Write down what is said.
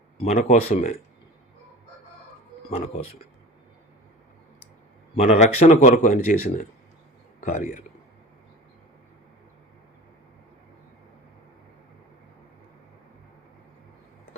మన కోసమే, మన కోసమే, మన రక్షణ కొరకు ఆయన చేసిన కార్యాలు.